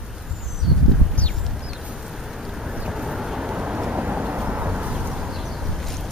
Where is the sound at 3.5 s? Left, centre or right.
Right.